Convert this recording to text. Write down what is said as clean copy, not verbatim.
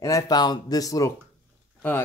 And I found this little